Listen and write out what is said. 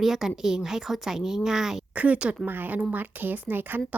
รียกกันเองให้เข้าใจง่าย ๆ คือจดหมายอนุมัติเคสในขั้นต